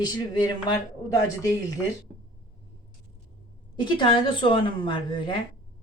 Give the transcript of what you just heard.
Yeşil biberim var. O da acı değildir. 2 tane de soğanım var böyle.